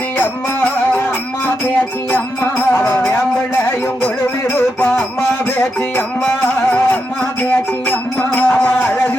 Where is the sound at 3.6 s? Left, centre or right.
Left.